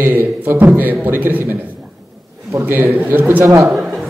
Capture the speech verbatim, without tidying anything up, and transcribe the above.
Fue porque, por Iker Jiménez. Porque yo escuchaba.